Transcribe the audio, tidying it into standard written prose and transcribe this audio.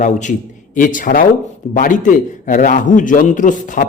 উচিত। এছাড়াও বাড়িতে রাহু যন্ত্র স্থাপন।